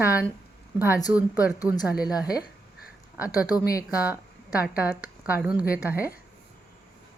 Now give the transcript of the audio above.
छान भाजून परतून झालेला आहे. आता तो मी एका ताटात काढून घेत आहे.